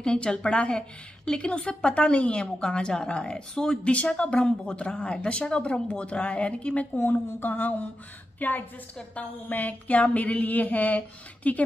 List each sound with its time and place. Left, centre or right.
0.0 s a woman's voice: centre
3.8 s a woman's voice: left
7.0 s a sound: left